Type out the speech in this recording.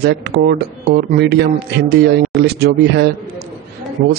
Code और medium Hindi या English जो भी है वो।